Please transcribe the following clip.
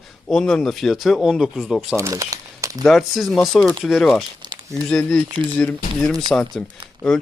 Onların da fiyatı 19.95. Dertsiz masa örtüleri var. 150-220 santim.